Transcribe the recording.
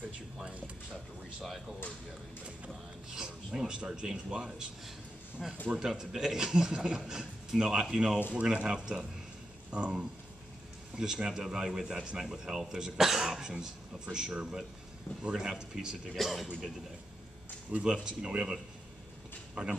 Pitching plans, you just have to recycle, or do you have anybody in mind as far as? I'm going to start James Wise. Worked out today. No, we're going to have to, just going to have to evaluate that tonight with health. There's a couple options for sure, but we're going to have to piece it together like we did today. We've left, we have our number.